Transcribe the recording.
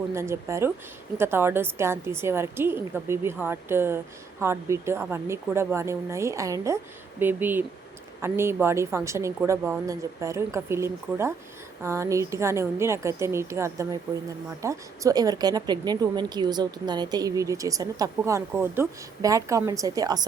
ఉందని చెప్పారు. ఇంకా థర్డ్ స్కాన్ తీసే వరకు ఇంకా baby heart beat అవన్నీ కూడా బాగానే ఉన్నాయి. అండ్ బేబీ అన్ని బాడీ ఫంక్షనింగ్ కూడా బాగుందని చెప్పారు. ఇంకా ఫిలిం కూడా నీట్గానే ఉంది. నాకైతే నీట్గా అర్థమైపోయింది అనమాట. సో ఎవరికైనా ప్రెగ్నెంట్ ఉమెన్కి యూజ్ అవుతుందని అయితే ఈ వీడియో చేశాను. తప్పుగా అనుకోవద్దు, బ్యాడ్ కామెంట్స్ అయితే అసలు.